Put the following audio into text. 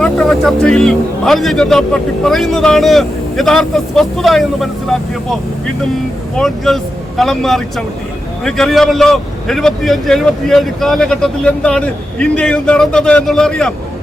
ചർച്ചയിൽ ഭാരതീയ ജനതാ പാർട്ടി പറയുന്നതാണ് യഥാർത്ഥ വസ്തുത എന്ന് മനസ്സിലാക്കിയപ്പോ വീണ്ടും കോൺഗ്രസ് കളം മാറി ചവിട്ടി. നിങ്ങൾക്കറിയാമല്ലോ, 75 77 കാലഘട്ടത്തിൽ എന്താണ് ഇന്ത്യയിൽ നടന്നത് എന്നുള്ളത് അറിയാം.